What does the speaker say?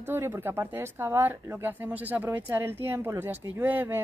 Porque aparte de excavar, lo que hacemos es aprovechar el tiempo, los días que llueve.